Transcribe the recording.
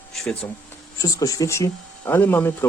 Świecą. Wszystko świeci, ale mamy problem.